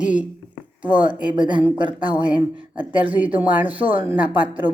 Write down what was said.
ત્વ એ બધાનું કરતા હોય એમ. અત્યાર સુધી તો માણસોના પાત્રો.